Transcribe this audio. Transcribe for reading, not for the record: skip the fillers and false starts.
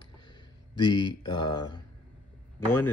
The 1